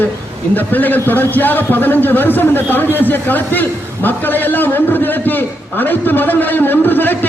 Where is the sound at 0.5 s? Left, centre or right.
Left.